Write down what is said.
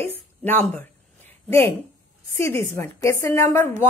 Number. Then see this one. Question number 1.